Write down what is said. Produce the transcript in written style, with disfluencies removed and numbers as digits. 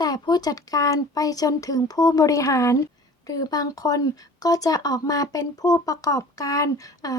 แต่ผู้จัดการไปจนถึงผู้บริหาร หรือบางคนก็จะออกมาเป็นผู้ประกอบการ